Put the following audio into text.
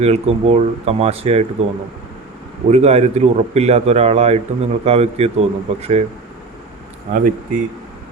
കേൾക്കുമ്പോൾ തമാശയായിട്ട് തോന്നും. ഒരു കാര്യത്തിൽ ഉറപ്പില്ലാത്ത ഒരാളായിട്ടും നിങ്ങൾക്ക് ആ വ്യക്തിയെ തോന്നും. പക്ഷേ ആ വ്യക്തി.